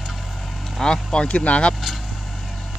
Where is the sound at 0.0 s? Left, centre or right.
Centre.